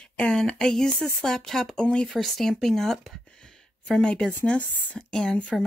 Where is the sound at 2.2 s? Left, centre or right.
Centre.